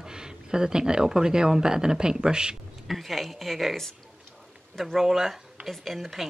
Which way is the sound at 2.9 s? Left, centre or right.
Centre.